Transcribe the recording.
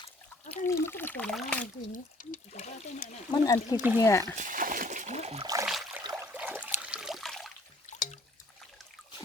เอาทางนี้มันก็ไปเปิดแล้วสิ มันอันขี้เหงื่อ